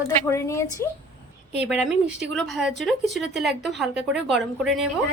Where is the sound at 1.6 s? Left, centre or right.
Centre.